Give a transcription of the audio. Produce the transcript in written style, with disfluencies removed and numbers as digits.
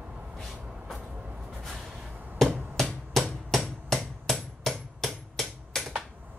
(no speech)